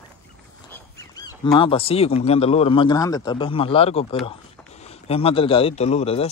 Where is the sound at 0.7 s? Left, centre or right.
Centre.